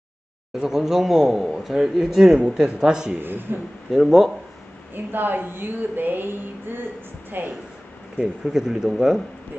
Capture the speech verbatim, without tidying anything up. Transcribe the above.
그래서 권성모 잘 읽지를 못해서 다시. 얘는 뭐? In the United States. 오케이, 그렇게 들리던가요? 네.